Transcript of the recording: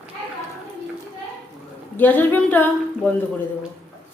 গ্যাসের ফ্লেমটা বন্ধ করে দেবো।